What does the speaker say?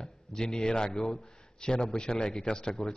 যিনি এর আগেও 96 সালে একই কাজটা করেছেন।